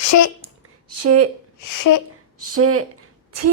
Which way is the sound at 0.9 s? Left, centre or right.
Right.